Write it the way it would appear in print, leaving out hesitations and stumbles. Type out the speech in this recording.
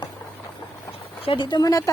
Siya, dito muna tayo.